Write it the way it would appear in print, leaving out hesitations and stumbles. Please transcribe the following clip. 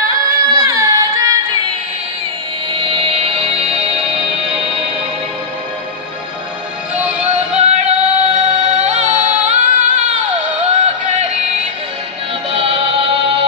मैं हूं।